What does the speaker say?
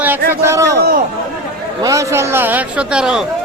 113, মাশাআল্লাহ, 113।